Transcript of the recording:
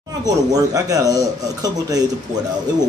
I go to work, I got a couple things to point out. It was